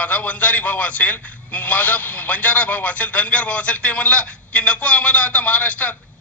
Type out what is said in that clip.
माझा वंजारी भाऊ असेल, माझा बंजारा भाऊ असेल, धनगर भाऊ असेल, ते म्हणला की नको आम्हाला आता महाराष्ट्रात.